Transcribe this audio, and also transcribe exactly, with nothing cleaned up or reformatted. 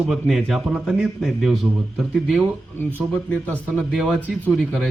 सोबत न्यायचे. आपण आता नेत नाहीत देवसोबत, तर ती देव सोबत नेत असताना देवाची चोरी करायची.